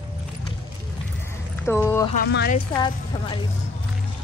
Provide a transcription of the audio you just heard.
तो हमारे साथ हमारी।